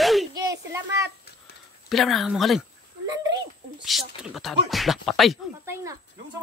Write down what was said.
Sige, salamat. Pila na ang halin? 100. Psst, bata. Lah, patay. Patay na.